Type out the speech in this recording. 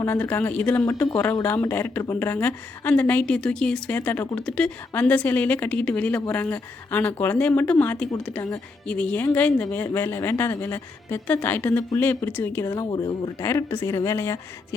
கொண்டாந்துருக்காங்க. இதில் மட்டும் குறை விடாமல் டைரக்டர் பண்ணுறாங்க. அந்த நைட்டியை தூக்கி ஸ்வேதாட்ட கொடுத்துட்டு வந்த சேலையிலே கட்டிக்கிட்டு வெளியில் போகிறாங்க. ஆனால் குழந்தைய மட்டும் மாற்றி கொடுத்துட்டாங்க. இது ஏங்க இந்த வேலை, வேண்டாத வேலை. பெத்த தாயிட்டு வந்து பிள்ளைய பிரித்து வைக்கிறதெல்லாம் ஒரு டைரக்டர் செய்கிற வேலையா?